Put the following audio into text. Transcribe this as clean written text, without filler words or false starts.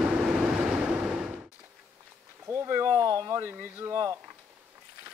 神戸はあまり水が。